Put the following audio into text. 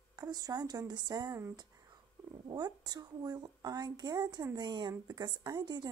I was trying to understand what will I get in the end, because I didn't.